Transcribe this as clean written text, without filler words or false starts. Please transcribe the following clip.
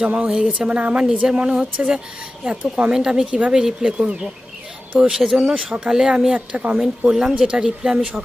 জমা হয়ে গেছে। মানে আমার নিজের মনে হচ্ছে যে এত কমেন্ট আমি কিভাবে রিপ্লাই করব। তো সেজন্য সকালে আমি একটা কমেন্ট পড়লাম, যেটা রিপ্লাই আমি সকালে।